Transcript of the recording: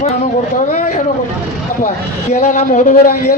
ಏನೋ ಕೊಡ್ತಾವ, ಏನೋ ಕೊಡ್ತಾವಪ್ಪ. ಎಲ್ಲ ನಮ್ಮ ಹುಡುಗರು ಹಂಗೆ.